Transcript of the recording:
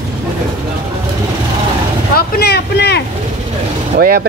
अपने, अपने। ओए।